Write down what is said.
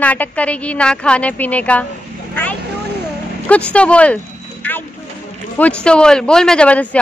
नाटक करेगी ना खाने पीने का। I don't know. कुछ तो बोल, कुछ तो बोल, बोल मैं जबरदस्ती।